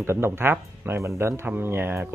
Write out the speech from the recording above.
Tỉnh Đồng Tháp. Nay mình đến thăm nhà của.